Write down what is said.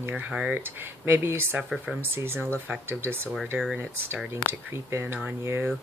Your heart. Maybe you suffer from seasonal affective disorder and it's starting to creep in on you.